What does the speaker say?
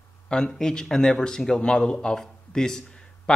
On each and every single model of this